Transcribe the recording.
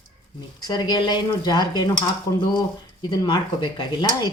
ಮಿಕ್ಸರ್ಗೆಲ್ಲ ಏನು ಜಾರ್ಗೇನು ಹಾಕ್ಕೊಂಡು ಇದನ್ನು ಮಾಡ್ಕೋಬೇಕಾಗಿಲ್ಲ.